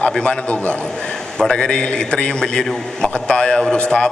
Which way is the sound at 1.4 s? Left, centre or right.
Centre.